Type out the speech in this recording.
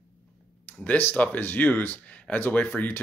This stuff is used as a way for you to